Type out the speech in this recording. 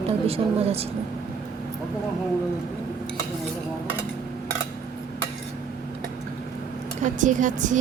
ভীষণ মজা ছিল। খাচ্ছি খাচ্ছি।